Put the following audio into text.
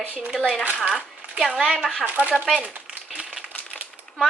ชิ้นกันเลยนะคะ อย่างแรกนะคะก็จะเป็น